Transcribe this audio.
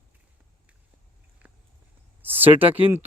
সেটা কিন্তু।